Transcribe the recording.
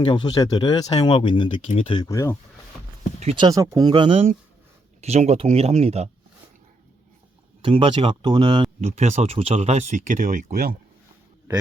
소재들을 사용하고 있는 느낌이 들고요. 뒷좌석 공간은 기존과 동일합니다. 등받이 각도는 눕혀서 조절을 할 수 있게 되어 있고요.